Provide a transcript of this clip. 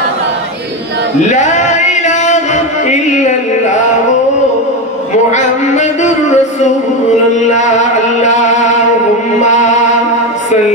লা ইলাহা ইল্লাল্লাহ মুহাম্মাদুর রাসূলুল্লাহ। আল্লাহুম্মা।